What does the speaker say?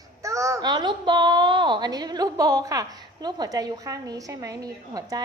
ตู้ อ๋อรูปโบ อันนี้รูปโบค่ะ รูปหัวใจอยู่ข้างนี้ใช่ไหมมีหัวใจ